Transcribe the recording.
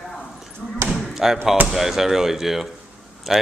I apologize, I really do. I